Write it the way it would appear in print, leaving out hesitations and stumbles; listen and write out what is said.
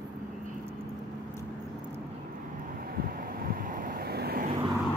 (no speech)